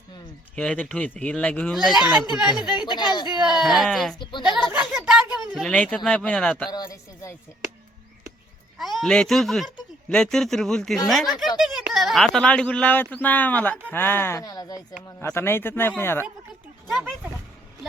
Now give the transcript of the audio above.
हे इथं ठेवायचं, हिला घेऊन जायचं नाही कुठं. हा. जायचंयच की पुण्याला. हिला न्यायचंच नाही पुण्याला आता. परवा दिवशी जायचंय. लय तुरतुर, लय तुरतुर बोलतीस ना. आता लाडी गुड लावायचंच नाही आम्हाला. हा. पुण्याला जायचं म्हणून. आता न्यायचंच नाही पुण्याला. चहा प्यायचं का?